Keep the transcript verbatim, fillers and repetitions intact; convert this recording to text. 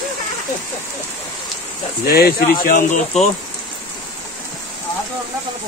जय श्री श्याम दोस्तों।